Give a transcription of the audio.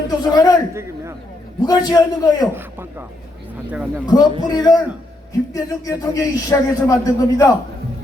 도서관을 누가 지었는 거예요? 그 뿌리를 김대중 대통령이 시작해서 만든 겁니다.